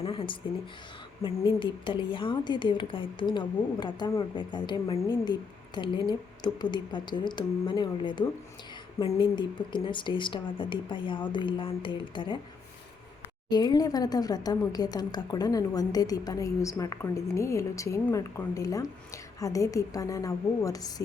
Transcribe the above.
ಹಚ್ತೀನಿ. ಮಣ್ಣಿನ ದೀಪದಲ್ಲಿ ಯಾವುದೇ ದೇವ್ರಿಗಾಯಿತು, ನಾವು ವ್ರತ ಮಾಡಬೇಕಾದ್ರೆ ಮಣ್ಣಿನ ದೀಪದಲ್ಲೇ ತುಪ್ಪ ದೀಪ ಹಚ್ಚಿದ್ರೆ ತುಂಬಾ ಒಳ್ಳೆಯದು. ಮಣ್ಣಿನ ದೀಪಕ್ಕಿಂತ ಶ್ರೇಷ್ಠವಾದ ದೀಪ ಯಾವುದೂ ಇಲ್ಲ ಅಂತ ಹೇಳ್ತಾರೆ. ಏಳನೇ ವಾರದ ವ್ರತ ಮುಗಿಯೋ ತನಕ ಕೂಡ ನಾನು ಒಂದೇ ದೀಪನ ಯೂಸ್ ಮಾಡ್ಕೊಂಡಿದ್ದೀನಿ, ಎಲ್ಲೂ ಚೇಂಜ್ ಮಾಡ್ಕೊಂಡಿಲ್ಲ. ಅದೇ ದೀಪನ ನಾವು ಒರೆಸಿ.